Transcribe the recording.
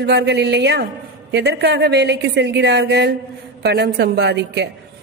செல்வார்கள் இல்லையா? எதற்காக வேலைக்கு செல்கிறார்கள்? பணம் சம்பாதிக்க.